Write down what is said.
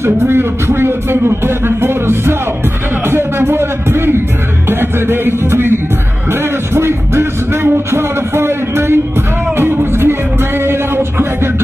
A real trio nigga rapping for the South. Tell me what it be. That's an HP. Last week, this nigga was trying to fight me. He was getting mad, I was cracking.